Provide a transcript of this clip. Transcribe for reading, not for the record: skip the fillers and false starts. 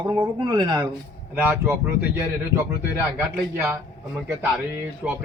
આપણો બાબુ કોનો લઈને આવ્યો? અને આ ચોપડું તો યાર, એટલે ચોપડું તો એ અંગાત લઈ ગયા. અમે કે તારી ચોપડી.